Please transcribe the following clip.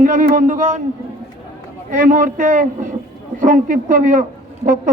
সংগ্রামী বন্ধুগণ, এই মুহূর্তে সংক্ষিপ্ত বক্তব্য।